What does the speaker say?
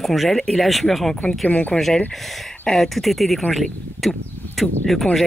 Congèle. Et là, je me rends compte que mon congèle, tout était décongelé. Tout, tout. Le congèle.